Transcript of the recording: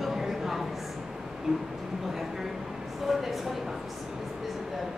Hairy palms? Do people have hairy palms? So what, they have sweaty palms, isn't the